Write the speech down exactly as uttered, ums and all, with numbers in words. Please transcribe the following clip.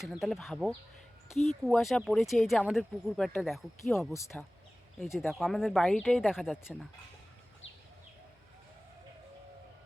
না। তাহলে ভাবো কি কুয়াশা পড়েছে। এই যে আমাদের পুকুর পাড়টা দেখো কি অবস্থা, এই যে দেখো আমাদের বাড়িটাই দেখা যাচ্ছে না।